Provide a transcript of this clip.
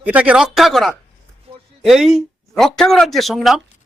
এটাকে রক্ষা করা, এই রক্ষা করার যে সংগ্রাম।